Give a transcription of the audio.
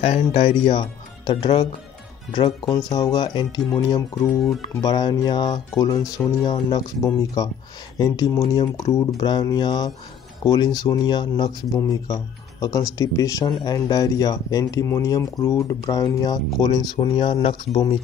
And diarrhoea, the drug कौन सा होगा? Antimonium crude, Bryonia, Collinsonia, Nux vomica. Antimonium crude, Bryonia, Collinsonia, Nux vomica. Constipation and diarrhoea, antimonium crude, Bryonia, Collinsonia, Nux vomica.